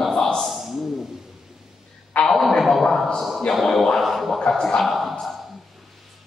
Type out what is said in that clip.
Nafasi aone mawazo ya moyo wake wakati hana vita.